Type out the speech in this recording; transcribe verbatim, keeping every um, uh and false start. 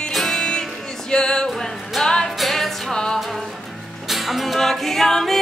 Easier when life gets hard. I'm lucky I'm